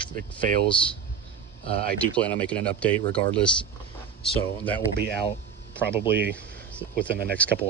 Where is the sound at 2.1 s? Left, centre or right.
Centre.